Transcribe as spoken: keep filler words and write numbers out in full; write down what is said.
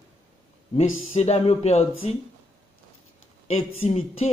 Mesye dam yo pèdi entimite.